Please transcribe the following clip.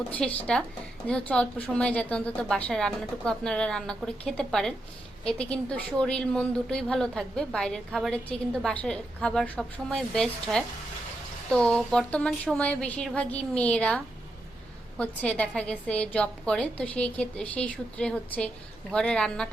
চেষ্টা যে হচ্ছে অল্প সময়ে যাতে অন্তত বাসার রান্নাটুকু আপনারা রান্না করে খেতে পারেন। এতে কিন্তু শরীর মন দুটোই ভালো থাকবে। বাইরের খাবারের চেয়ে কিন্তু বাসার খাবার সবসময় বেস্ট হয়। তো বর্তমান সময়ে বেশিরভাগই মেয়েরা হচ্ছে দেখা গেছে জব করে, তো সেই ক্ষেত্রে সেই সূত্রে হচ্ছে ঘরে রান্নাটা।